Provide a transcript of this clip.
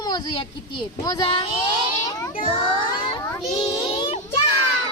मोजूया किती आहेत, मोजा. 1, 2, 3, 4.